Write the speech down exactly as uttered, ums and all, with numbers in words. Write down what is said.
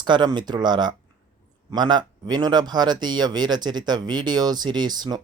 నమస్కారం మిత్రులారా, మన వినుర భారతీయ వీరచరిత వీడియో సిరీస్ను.